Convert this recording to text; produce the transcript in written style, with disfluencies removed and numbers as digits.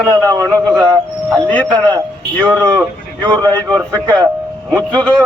ನಾವು ಅನ್ನೋದಿಲ್ಲ. ಅಲ್ಲಿ ತನ ಇವರು 5 ವರ್ಷಕ್ಕ ಮುಚ್ಚುದು.